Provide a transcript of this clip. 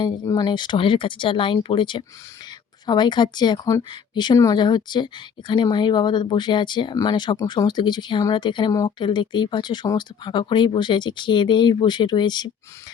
মানে স্টলের কাছে যা লাইন পড়েছে, সবাই খাচ্ছে এখন, ভীষণ মজা হচ্ছে। এখানে মায়ের বাবা তো বসে আছে, মানে সমস্ত কিছু খেয়ে। আমরা তো এখানে মকটেল দেখতেই পাচ্ছ, সমস্ত ফাঁকা করেই বসে আছি, খেয়ে দিয়েই বসে রয়েছি।